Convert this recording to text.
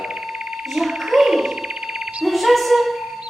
Який? Невже це?